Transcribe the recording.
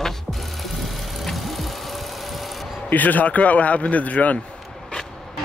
You should talk about what happened to the drone.